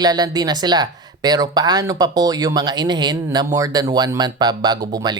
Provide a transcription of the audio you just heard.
Naglalandi na sila. Pero paano pa po yung mga inahin na more than 1 month pa bago bumalik?